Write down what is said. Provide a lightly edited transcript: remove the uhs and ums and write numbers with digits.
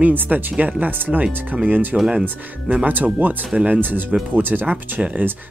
Means that you get less light coming into your lens, no matter what the lens's reported aperture is.